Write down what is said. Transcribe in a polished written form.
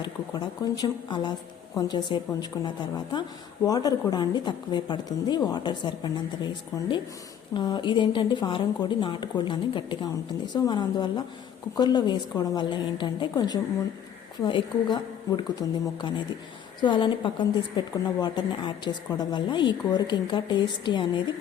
వరకు కూడా కొంచెం అలా కొంచెం సేపు ఉంచుకున్న తర్వాత వాటర్ కూడా అండి తక్కువే పడుతుంది. వాటర్ సరిపడినంత వేసుకోండి. ఇదేంటంటే ఫారం కోడి నాటుకోడి గట్టిగా ఉంటుంది. సో మనం అందువల్ల కుక్కర్లో వేసుకోవడం వల్ల ఏంటంటే కొంచెం ఎక్కువగా ఉడుకుతుంది ముక్క అనేది. సో అలానే పక్కన తీసి పెట్టుకున్న వాటర్ని యాడ్ చేసుకోవడం వల్ల ఈ కూరకి ఇంకా టేస్టీ అనేది.